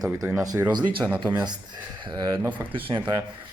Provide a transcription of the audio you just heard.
To inaczej rozlicza, natomiast no faktycznie te